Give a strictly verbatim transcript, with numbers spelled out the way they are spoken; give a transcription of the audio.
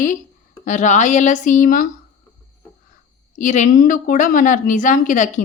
రాయలసీమ, ఈ రెండు కూడా మన నిజాంకి దక్కింది.